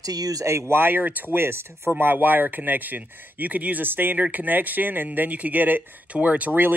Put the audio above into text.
To use a wire twist for my wire connection. You could use a standard connection and then you could get it to where it's really